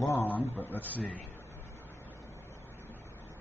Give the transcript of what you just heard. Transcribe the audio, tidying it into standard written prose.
Long, but let's see.